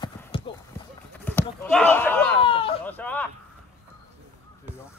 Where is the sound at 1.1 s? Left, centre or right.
Centre.